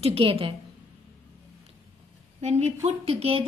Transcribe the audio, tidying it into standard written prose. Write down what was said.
Together. When we put together